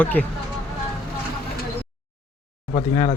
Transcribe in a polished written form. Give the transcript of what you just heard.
Okay, பார்த்தீங்கன்னா.